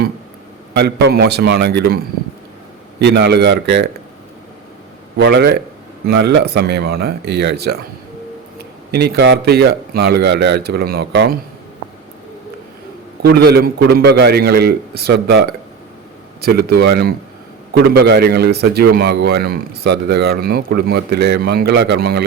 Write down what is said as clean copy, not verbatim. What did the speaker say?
അല്പം മോശമാണെങ്കിലും ഈ നാളുകാർക്ക് വളരെ നല്ല സമയമാണ് ഈ ആഴ്ച. ഇനി കാർത്തിക നാളുകാരുടെ ആഴ്ചഫലം നോക്കാം. കൂടുതലും കുടുംബകാര്യങ്ങളിൽ ശ്രദ്ധ ചെലുത്തുവാനും കുടുംബകാര്യങ്ങളിൽ സജീവമാകുവാനും സാധ്യത കാണുന്നു. കുടുംബത്തിലെ മംഗളകർമ്മങ്ങളിൽ.